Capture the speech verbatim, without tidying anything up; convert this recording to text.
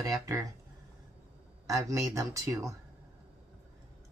After I've made them two.